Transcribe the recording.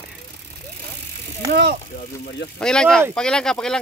No. Pangilan ka, pangilan ka, pangilan.